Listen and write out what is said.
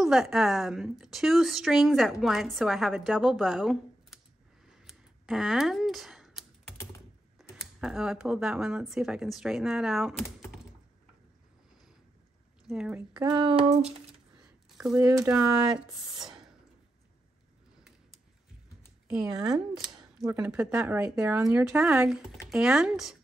two strings at once, so I have a double bow. And, uh-oh, I pulled that one. Let's see if I can straighten that out. There we go. Glue dots. And we're gonna put that right there on your tag. And